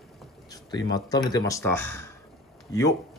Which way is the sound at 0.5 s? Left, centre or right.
Centre.